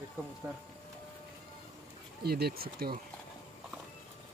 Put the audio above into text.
कबूतर ये देख सकते हो।